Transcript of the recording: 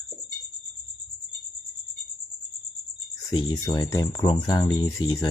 สีสวยเต็มโครงสร้างดีสีสวย